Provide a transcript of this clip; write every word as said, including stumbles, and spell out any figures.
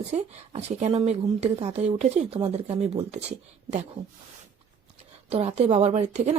আজকে কেন মেয়ে ঘুম থেকে তাড়াতাড়ি উঠেছে তোমাদেরকে আমি বলতেছি, দেখো। তো রাতে বাবার বাড়ির থেকে না।